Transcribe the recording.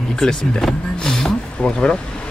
E클래스입니다. 후방 카메라.